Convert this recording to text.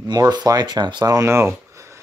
More fly traps, I don't know.